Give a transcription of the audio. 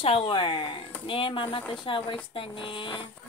Shower. ね、ママとシャワーしたね。